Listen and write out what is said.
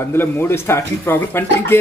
అందులో 3 starting problem అంటే ఇంకే.